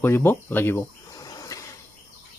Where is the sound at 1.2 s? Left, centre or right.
Left.